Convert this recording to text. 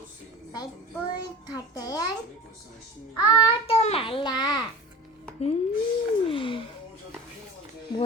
백불 가대연 어도 많아.